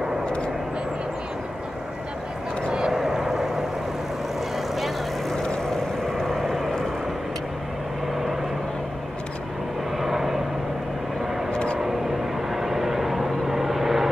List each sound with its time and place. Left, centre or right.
2.7 s vehicle: centre
6.1 s vehicle: centre
9.9 s vehicle: centre
11.5 s vehicle: left
12.4 s vehicle: centre